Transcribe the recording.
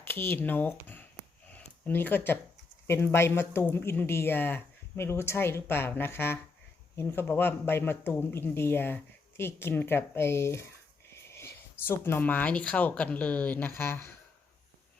ขี้นก อันนี้ก็จะเป็นใบมะตูมอินเดีย ไม่รู้ใช่หรือเปล่านะคะ เห็นเขาบอกว่าใบมะตูมอินเดียที่กินกับไอ ซุปหน่อไม้นี่เข้ากันเลยนะคะ